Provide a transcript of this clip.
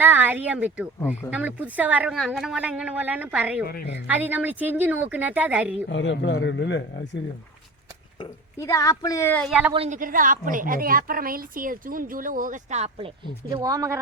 അറിയാൻ പറ്റൂ. നമ്മൾ പുതുസ വരവங்க അങ്ങനെ പോലെ അങ്ങനെ പോലെന്ന് പറയും. അത് നമ്മൾ ചെഞ്ച് നോക്കുന്നത് അത് അറിയും. അത് എപ്പോഴും അറിയുള്ളൂ അല്ലേ? അത് ശരിയാണ്. ഇത് ആപ്പിള് ഇല പൊളിஞ்சிக்கிறது ஆப்பிள். அது April, May, June, July, August apple. இது ஓமகர.